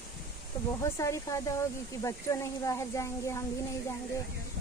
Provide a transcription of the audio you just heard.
तो बहुत सारी फ़ायदा होगी कि बच्चों नहीं बाहर जाएंगे, हम भी नहीं जाएंगे।